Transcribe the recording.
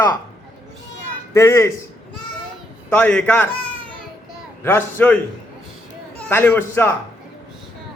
23, ত একার, হ্রস্বই, তালিবস্য।